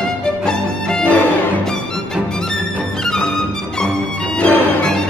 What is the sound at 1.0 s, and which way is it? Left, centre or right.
Music, left.